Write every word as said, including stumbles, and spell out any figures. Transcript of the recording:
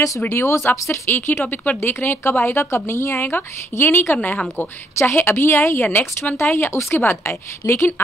Videos आप सिर्फ एक ही टॉपिक पर देख रहे हैं, कब आएगा कब नहीं आएगा, ये नहीं करना है हमको, चाहे अभी आए या नेक्स्ट मंथ आए या उसके बाद आए, लेकिन।